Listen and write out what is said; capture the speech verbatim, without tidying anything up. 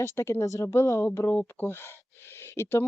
Ж таки не зробила обробку. І тому.